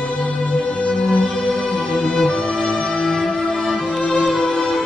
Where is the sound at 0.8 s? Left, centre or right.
Left.